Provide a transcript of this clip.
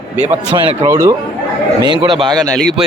బీభత్సమైన క్రౌడు. మేము కూడా బాగా నలిగిపోయి.